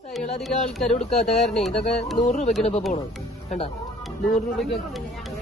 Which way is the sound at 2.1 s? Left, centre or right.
Left.